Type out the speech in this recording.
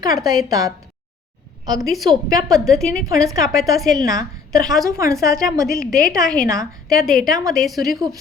काढता येतात. अगदी सोप्या पद्धतीने फणस कापायचा असेल ना, तर हा जो फणसाच्या मधील देठ आहे ना, त्या देठामध्ये सुरी खूप.